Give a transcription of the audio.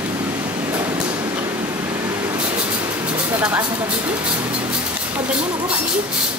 Bapak Asma Bibi. Kontennya apa, Pak, niki?